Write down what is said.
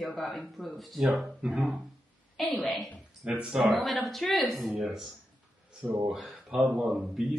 Yoga improved. Yeah. Mm-hmm. Anyway, let's start. Moment of truth. Yes. So, part 1, be